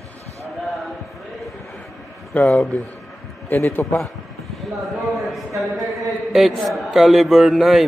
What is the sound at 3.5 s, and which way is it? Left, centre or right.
Speech, left.